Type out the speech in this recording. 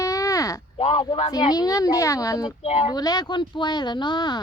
จ้า คือว่า สิมีเงินเลี้ยงอัน ดูแลคนป่วยแล้วเนาะ